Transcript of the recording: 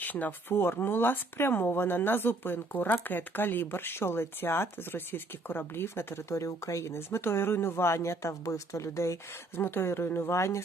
Формула спрямована на зупинку ракет «Калібр», що летять з російських кораблів на територію України, з метою руйнування та вбивства людей, з метою руйнування.